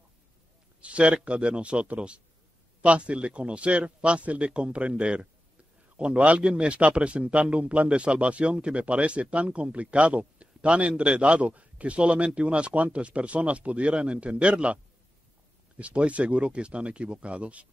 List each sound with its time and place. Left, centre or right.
0.7 s speech: centre
15.8 s speech: right